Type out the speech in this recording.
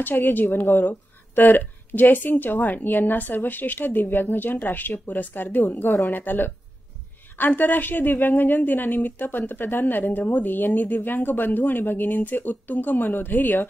आचार्य जीवनगौरव तर जयसिंग चव्हाण यांना सर्वश्रेष्ठ दिव्यांगजन राष्ट्रीय पुरस्कार देऊन गौरवण्यात आलं. आंतरराष्ट्रीय दिव्यांगजन दिनानिमित्त पंतप्रधान नरेंद्र मोदी यांनी दिव्यांग बंधू आणि भगिनींचे उत्तुंग मनोधैर्य.